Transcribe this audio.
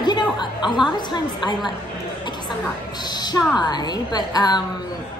You know, a lot of times I guess I'm not shy, but.